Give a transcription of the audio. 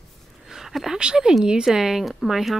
I've actually been using my half